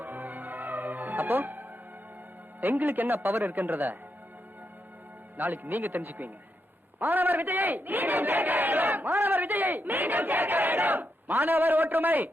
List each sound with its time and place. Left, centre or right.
0.0 s music: right
2.6 s speech: right
5.4 s a man's voice: right